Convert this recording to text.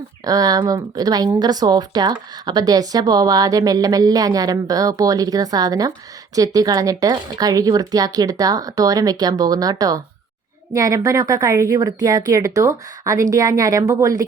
ഇത് ഭയങ്കര സോഫ്റ്റാണ്. അപ്പോൾ ദശ പോവാതെ മെല്ലെ മെല്ലെ ആ ഞരമ്പ് പോലിരിക്കുന്ന സാധനം ചെത്തി കളഞ്ഞിട്ട് കഴുകി വൃത്തിയാക്കിയെടുത്താൽ തോരൻ വെക്കാൻ പോകുന്നു കേട്ടോ. ഞരമ്പനൊക്കെ കഴുകി വൃത്തിയാക്കിയെടുത്തു. അതിന്റെ ആ ഞരമ്പ് പോലെ.